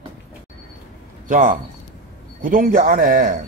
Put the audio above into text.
자, 구동계 안에